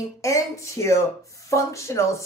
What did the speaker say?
Into functional.